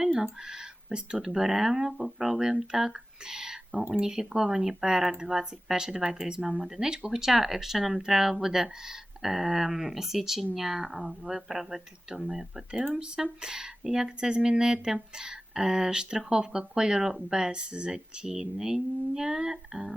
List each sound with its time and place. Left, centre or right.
0.1 s speech: centre
17.3 s speech: right